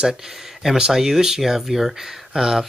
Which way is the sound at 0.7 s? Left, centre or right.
Centre.